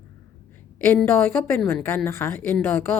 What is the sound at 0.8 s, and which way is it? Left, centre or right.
Speech, centre.